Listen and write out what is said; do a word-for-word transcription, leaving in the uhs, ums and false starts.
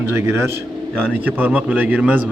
Anca girer. Yani iki parmak bile girmez.